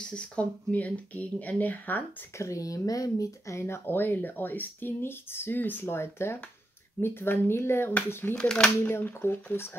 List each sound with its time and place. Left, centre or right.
0.0 s speech: centre
2.3 s speech: left
3.6 s speech: left
8.4 s speech: centre
9.0 s speech: left